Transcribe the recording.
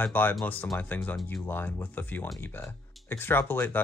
I buy most of my things on Uline with a few on eBay. Extrapolate that